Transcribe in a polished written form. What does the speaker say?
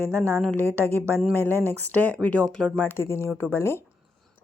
ನಾನು ಲೇಟಾಗಿ ಬಂದ ಮೇಲೆ next day video upload ಮಾಡ್ತಿದ್ದೀನಿ ಯೂಟ್ಯೂಬಲ್ಲಿ.